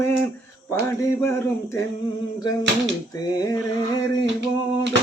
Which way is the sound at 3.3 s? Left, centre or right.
Centre.